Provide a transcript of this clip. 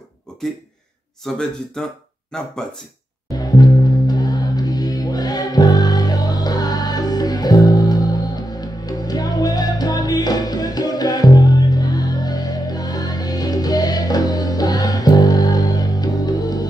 Ok, san pèdi tan, n ap pati.